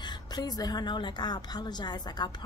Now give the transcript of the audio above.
Please let her know, like, I apologize. Like, I